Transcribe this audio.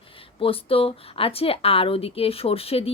পোস্ত আছে, আর ওদিকে সর্ষে দিয়ে।